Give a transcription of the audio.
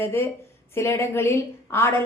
சில இடங்களில் ஆடல்.